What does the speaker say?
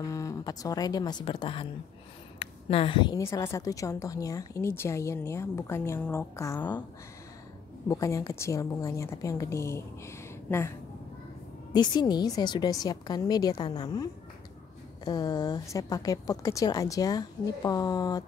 4 sore dia masih bertahan. Nah, ini salah satu contohnya. Ini giant ya, bukan yang lokal, bukan yang kecil bunganya, tapi yang gede. Nah, di sini saya sudah siapkan media tanam. Saya pakai pot kecil aja. Ini pot.